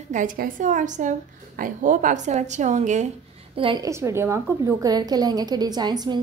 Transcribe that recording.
Guys कैसे हो आप सब? I hope आप सब अच्छे होंगे। तो गाइज इस वीडियो में आपको ब्लू कलर के लहंगे के डिज़ाइंस मिल।